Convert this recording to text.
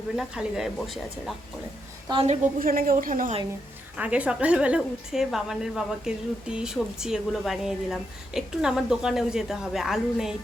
না, খালি গায়ে বসে আছে রাগ করে। তো আমাদের গোপুসোনাকে ওঠানো হয়নি। আগে সকালবেলা উঠে বাবানের বাবাকে রুটি সবজি এগুলো বানিয়ে দিলাম। একটু না আমার দোকানেও যেতে হবে, আলু নেই।